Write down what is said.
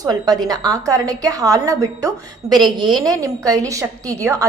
ಸ್ವಲ್ಪ ದಿನ. ಆ ಕಾರಣಕ್ಕೆ ಹಾಲನ್ನ ಬಿಟ್ಟು ಬೇರೆ ಏನೇ ನಿಮ್ಮ ಕೈಲಿ ಶಕ್ತಿ ಇದೆಯೋ.